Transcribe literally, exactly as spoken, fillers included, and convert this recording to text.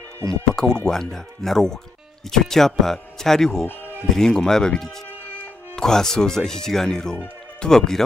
Umupaka w'u Rwanda na Rowa. Icyo cyapa cyariho mbere y'ingoma y'Ababiligi. Twasoza iki kiganiro tubabwira.